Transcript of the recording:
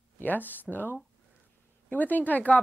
Yes? No? You would think I got